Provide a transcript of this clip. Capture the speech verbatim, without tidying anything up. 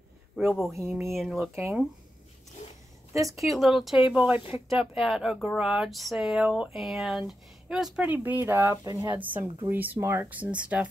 Real bohemian looking. This cute little table I picked up at a garage sale, and it was pretty beat up and had some grease marks and stuff.